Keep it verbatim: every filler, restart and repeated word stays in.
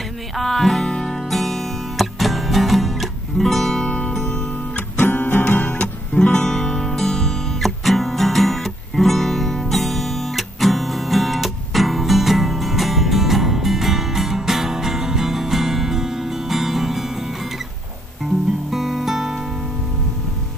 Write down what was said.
In the eye.